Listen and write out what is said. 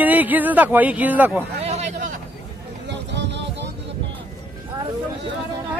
एकीच दाखवा, एकीच दाखवा.